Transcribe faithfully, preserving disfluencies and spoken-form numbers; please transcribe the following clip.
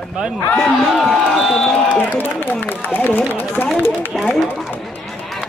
Bình Minh. Bình Minh phản công, Bình Minh là tôi bóng ngoài để điểm sáu bảy.